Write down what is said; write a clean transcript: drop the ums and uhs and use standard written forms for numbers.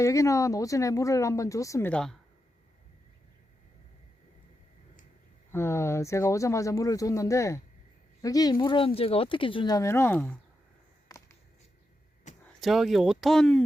여기는 오전에 물을 한번 줬습니다. 제가 오자마자 물을 줬는데, 여기 물은 제가 어떻게 주냐면은 저기 5톤.